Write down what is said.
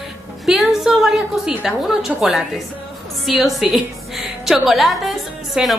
Pienso varias cositas. Uno, chocolates. Sí o sí. Chocolates, seno.